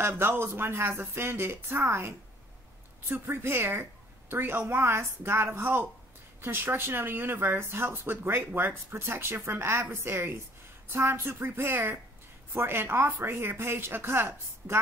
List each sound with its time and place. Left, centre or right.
0.2 s speech: right